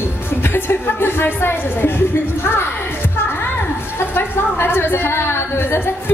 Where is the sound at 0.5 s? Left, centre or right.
Left.